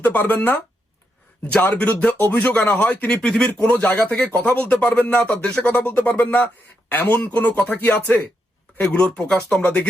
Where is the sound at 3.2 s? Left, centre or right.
Centre.